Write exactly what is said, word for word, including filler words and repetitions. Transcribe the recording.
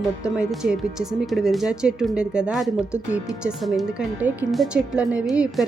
మొత్తం అయితే చేపిచ్చేసాం. ఇక్కడ విరజాజి చెట్టు ఉండేది కదా, అది మొత్తం తీపిచ్చేసాం. ఎందుకంటే కింద చెట్లు అనేవి.